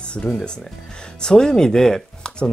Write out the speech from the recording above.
するんですね。そういう意味で、そ